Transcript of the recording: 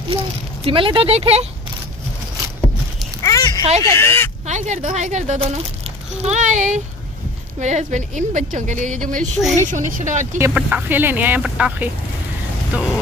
जिमल इधर देखे, हाय कर दो, हाय कर दो, हाय कर दो दोनों, हाय। मेरे हस्बैंड इन बच्चों के लिए ये जो मेरे सोने सोने शरारती ये पटाखे लेने आए हैं, पटाखे। तो।